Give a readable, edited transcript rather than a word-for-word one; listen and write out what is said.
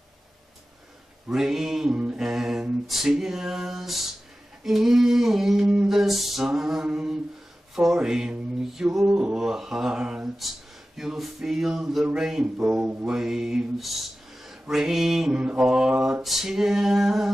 Rain and tears in the sun, for in your heart you'll feel the rainbow waves. Rain or tears.